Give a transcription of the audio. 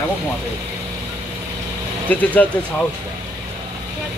来，我看者，这炒好一个。